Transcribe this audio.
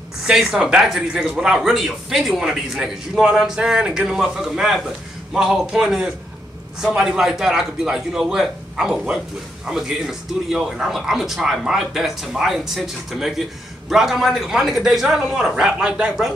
Say something back to these niggas without really offending one of these niggas. You know what I'm saying? And getting the motherfucker mad. But my whole point is, somebody like that, I could be like, you know what? I'ma work with. I'ma get in the studio and I'ma try my best to my intentions to make it. Bro, I got my nigga Dejon don't know how to rap like that, bro.